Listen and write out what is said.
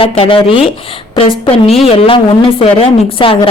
கிளறி ப்ரெஸ் பண்ணி எல்லாம் ஒன்று சேர மிக்ஸ் ஆகுற.